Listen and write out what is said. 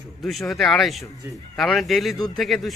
200 হতে 250। জি। তার মানে ডেইলি দুধ থেকে 200।